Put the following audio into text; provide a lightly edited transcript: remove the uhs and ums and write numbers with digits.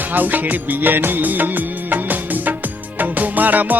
হাউসের বিয়েনি তোমার।